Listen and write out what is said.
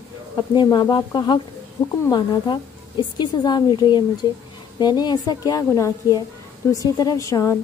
अपने माँ बाप का हक हुक्म माना था, इसकी सज़ा मिल रही है मुझे। मैंने ऐसा क्या गुनाह किया है? दूसरी तरफ शान।